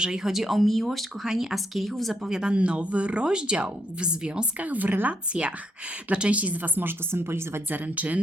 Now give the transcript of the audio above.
Jeżeli chodzi o miłość, kochani, As kielichów zapowiada nowy rozdział w związkach, w relacjach. Dla części z Was może to symbolizować zaręczyny.